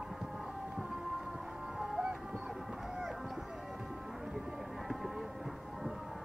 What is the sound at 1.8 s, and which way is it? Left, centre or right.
Music, centre.